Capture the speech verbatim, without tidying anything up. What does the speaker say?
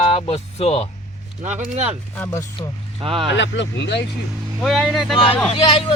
આ બસો. નાખો ને. આ બસો. હા. એટલે પેલો ભૂંડાઈ છે. કોઈ આવી નહીં, તમે આવો. જે આવ્યું.